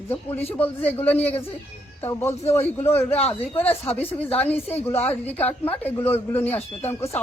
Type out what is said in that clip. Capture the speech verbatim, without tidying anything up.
যে পুলিশ বলছে এগুলো নিয়ে গেছে, তা বলছে ওইগুলো ওরা হাজির করে সাবি সাবি যা নিয়েছে এগুলো আইডি কার্ড মাট এগুলো ওইগুলো নিয়ে আসবে। তো আমি।